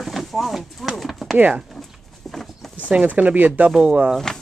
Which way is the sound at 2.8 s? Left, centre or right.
Right.